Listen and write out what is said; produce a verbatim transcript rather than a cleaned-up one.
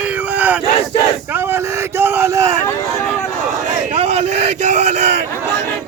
కావాలి, కావాలి, కావాలి, కావాలి.